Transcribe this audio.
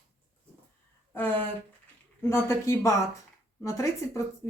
На такий бат на 30.